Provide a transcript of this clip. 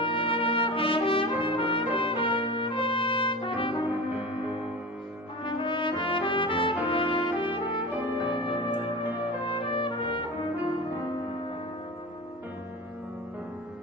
(no speech)